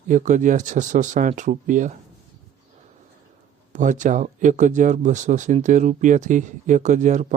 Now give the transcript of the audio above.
1660 રૂપિયા. ભચાઉ 1270 રૂપિયાથી 1000.